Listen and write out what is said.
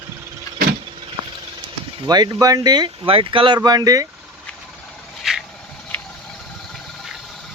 White Bandi, white colour Bandi.